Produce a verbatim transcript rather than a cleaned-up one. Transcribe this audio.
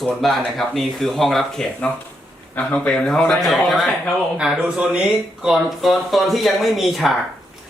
โซนบ้านนะครับ นี่คือห้องรับแขกเนาะ อ่ะน้องเปรมในห้องรับแขกใช่ไหม ครับผม อ่าดูโซนนี้ก่อนก่อนตอนที่ยังไม่มีฉาก